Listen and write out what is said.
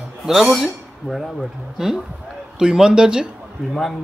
બરાબર છે? બરાબર છે. તું ઈમાનદાર છે? ઈમાન.